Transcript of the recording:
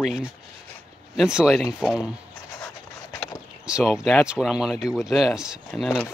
Insulating foam. So that's what I'm going to do with this. And then